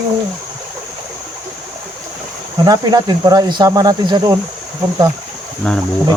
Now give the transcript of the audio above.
Hanapin natin para isama natin siya doon. Pupunta. Na nabuang.